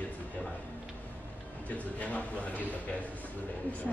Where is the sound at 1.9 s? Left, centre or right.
Left.